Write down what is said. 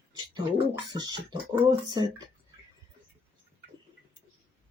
Чи то уксус, чи то оцет.